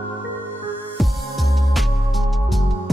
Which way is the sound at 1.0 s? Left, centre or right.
Centre.